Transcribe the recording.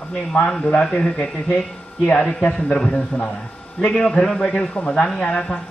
अपनी मान डुलाते हुए कहते थे कि अरे क्या सुंदर भजन सुना रहा है, लेकिन वो घर में बैठे उसको मजा नहीं आ रहा था।